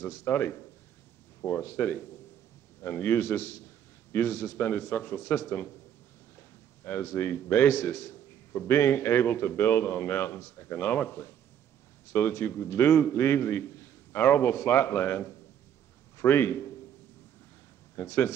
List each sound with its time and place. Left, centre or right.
0.0 s a man's voice: left
17.9 s a man's voice: left